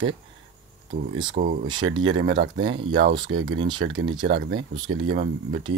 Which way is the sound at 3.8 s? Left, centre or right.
Right.